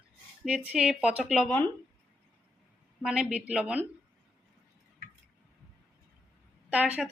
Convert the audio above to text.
দিচ্ছি পচক লবণ, মানে বিট লবণ। তার সাথে।